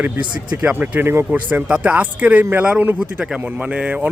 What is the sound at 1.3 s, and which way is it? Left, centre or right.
Speech, centre.